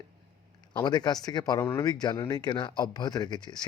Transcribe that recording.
আমাদের কাছ থেকে পারমাণবিক জ্বালানি কেনা অব্যাহত রেখেছে।